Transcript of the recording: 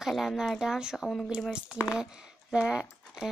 Kalemlerden şu Avon'un Glimmer Stick'ini ve